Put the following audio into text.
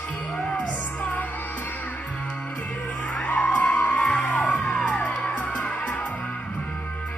Stop.